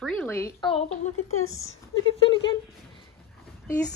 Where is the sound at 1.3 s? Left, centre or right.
Left.